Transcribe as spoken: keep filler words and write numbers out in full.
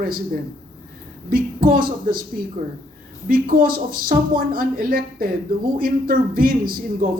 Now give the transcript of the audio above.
President, because of the Speaker, because of someone unelected who intervenes in government.